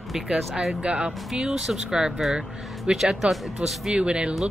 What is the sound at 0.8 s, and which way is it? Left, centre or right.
Speech, centre.